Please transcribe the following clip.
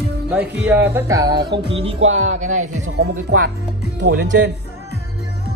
Đây, khi tất cả không khí đi qua cái này thì sẽ có một cái quạt thổi lên trên.